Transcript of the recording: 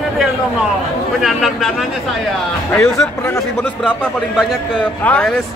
Dia yang nongol, penyandang dananya saya. Pak Yusuf pernah ngasih bonus berapa paling banyak ke Pak Elis?